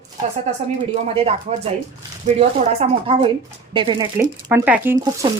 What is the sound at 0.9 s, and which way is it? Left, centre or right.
A woman's voice, centre.